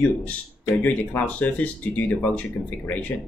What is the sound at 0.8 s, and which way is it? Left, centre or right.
Speech, left.